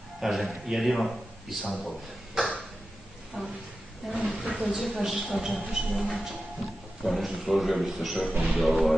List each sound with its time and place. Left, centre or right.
0.2 s a woman's voice: centre
3.4 s a sound: right
4.1 s a woman's voice: centre